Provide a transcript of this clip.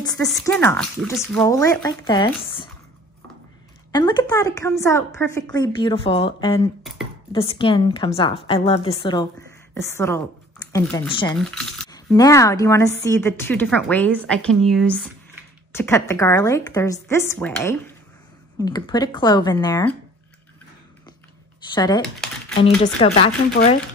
It's the skin off. You just roll it like this. And look at that, it comes out perfectly beautiful and the skin comes off. I love this little invention. Now, do you want to see the two different ways I can use to cut the garlic? There's this way. You can put a clove in there, shut it, and you just go back and forth.